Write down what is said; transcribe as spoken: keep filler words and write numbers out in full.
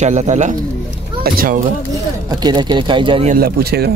अल्लाह ताला अच्छा होगा। अकेले अकेले खाई जा रही है, अल्लाह पूछेगा।